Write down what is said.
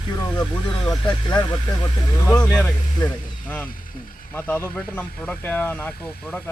ರೋಗ, ಬೂದಿ ರೋಗ ಒಟ್ಟ ಕ್ಲಿಯರ್, ಬಟ್ಟೆ ಬಟ್ಟೆ. Clear ಆಗಿದೆ. ಕ್ಲಿಯರ್ ಆಗಿದೆ. ಹಾಂ, ಮತ್ತು ಅದು ಬಿಟ್ಟರೆ ನಮ್ಮ ಪ್ರಾಡಕ್ಟ್ ನಾಲ್ಕು ಪ್ರಾಡಕ್ಟ್.